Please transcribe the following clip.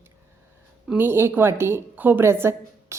मी एक वाटी खोबऱ्याचा.